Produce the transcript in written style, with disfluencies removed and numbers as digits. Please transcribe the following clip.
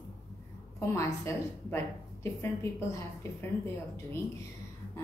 For myself, but different people have different way of doing.